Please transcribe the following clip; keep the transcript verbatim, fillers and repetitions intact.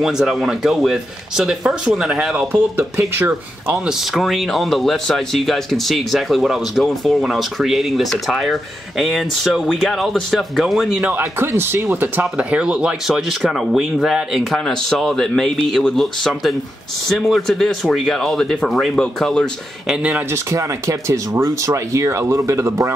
Ones that I want to go with. So the first one that I have, I'll pull up the picture on the screen on the left side so you guys can see exactly what I was going for when I was creating this attire. And so we got all the stuff going. You know, I couldn't see what the top of the hair looked like, so I just kind of winged that and kind of saw that maybe it would look something similar to this, where you got all the different rainbow colors, and then I just kind of kept his roots right here, a little bit of the brown.